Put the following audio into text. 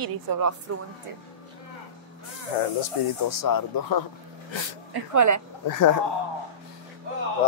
Spirito lo affronti? Lo spirito sardo. E qual è?